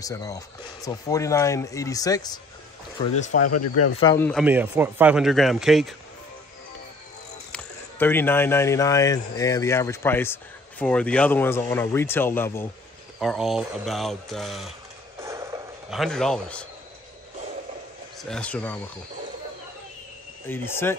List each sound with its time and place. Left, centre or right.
0.0 s speech: centre
3.0 s speech: left
3.3 s speech: left
4.0 s speech: centre
7.5 s speech: centre
15.1 s a sound: centre
18.3 s speech: centre
20.4 s speech: centre